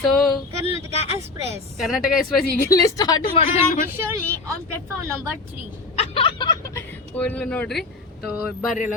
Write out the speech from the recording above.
So Karnataka Express. Karnataka express ಈಗಲೇ start ಮಾಡಿದೆ. Surely on platform number 3. Full ನೋಡ್ರಿ. ತೋ ಬರ್ರಿ. ಎಲ್ಲ.